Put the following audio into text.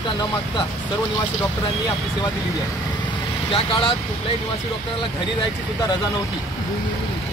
न मागता सर्व निवासी डॉक्टरांनी आपली सेवा दिलेली आहे. त्या काळात कुठल्याही निवासी डॉक्टराला घरी जायची सुद्धा रजा नव्हती.